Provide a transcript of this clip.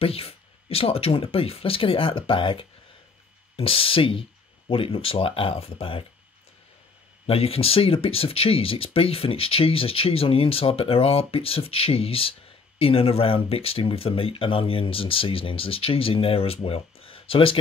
beef. It's like a joint of beef. Let's get it out of the bag and see what it looks like out of the bag. Now you can see the bits of cheese. It's beef and it's cheese. There's cheese on the inside, but there are bits of cheese in and around mixed in with the meat and onions and seasonings. There's cheese in there as well. So let's get